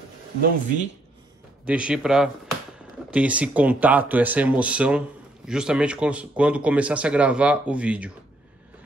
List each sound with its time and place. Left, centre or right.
0.4 s speech: right
1.7 s a man's voice: centre